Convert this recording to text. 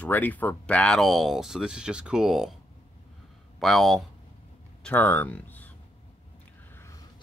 Ready for battle. So this is just cool by all terms.